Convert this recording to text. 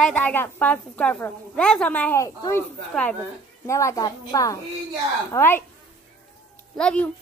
I got 5 subscribers. Last time I had 3 subscribers. Now I got 5. Alright? Love you.